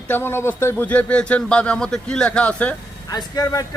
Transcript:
কেমন অবস্থায় বুঝিয়ে পেয়েছেন বা মেমোতে কি লেখা আছে? আজকের বাইকটা।